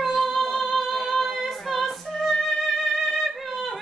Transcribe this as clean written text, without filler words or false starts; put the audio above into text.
Christ the Savior.